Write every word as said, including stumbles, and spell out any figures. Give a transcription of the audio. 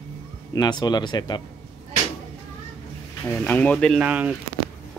na solar setup. Ayan, ang model ng